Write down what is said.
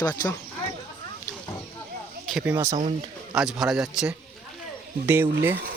পাচ্ছ খেপিমা সাউন্ড আজ ভাড়া যাচ্ছে দেউলে।